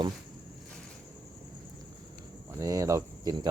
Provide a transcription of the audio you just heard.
วันนี้เรากินกับ